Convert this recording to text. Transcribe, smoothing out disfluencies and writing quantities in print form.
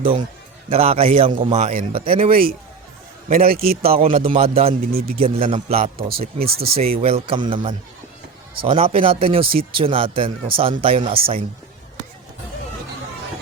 Nakakahiyang kumain. But anyway, may nakikita ako na dumadaan, binibigyan nila ng plato. So it means to say, welcome naman. So hanapin natin yung sitio natin kung saan tayo na-assigned.